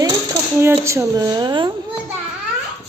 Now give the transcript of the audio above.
Kapıyı açalım.